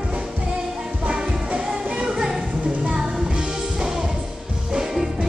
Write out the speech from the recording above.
Everything, I buy you any ring. Melanie says, baby.